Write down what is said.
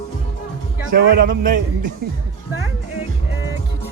Şevval Hanım ne? Ben.